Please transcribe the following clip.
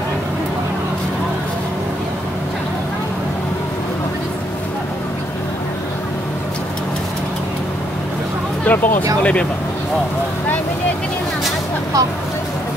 这儿帮我送到那边吧。来，美女，给你拿拿去。好。